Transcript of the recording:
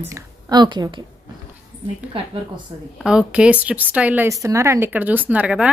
Okay okay, మీకు cut work వస్తుంది. Okay, strip స్టైల్లో ఇస్తున్నారు. అండ్ ఇక్కడ చూస్తున్నారు కదా.